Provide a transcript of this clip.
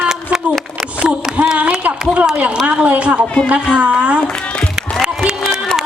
ามสนุกสุดฮาให้กับพวกเราอย่างมากเลยค่ะ ขอบคุณนะคะ กับทีมงานของ